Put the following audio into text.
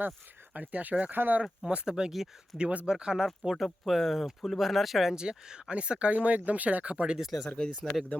आणि त्या शेळ्या खाणार मस्तपैकी, दिवसभर खाणार, पोट फुल भरणार शेळ्यांची आणि सकाळी मग एकदम शेळ्या खपाटी दिसल्यासारखं दिसणार एकदम.